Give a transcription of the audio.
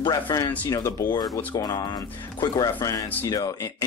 Reference, you know, the board, what's going on, quick reference, you know,